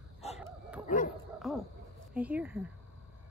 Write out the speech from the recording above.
But oh, I hear her.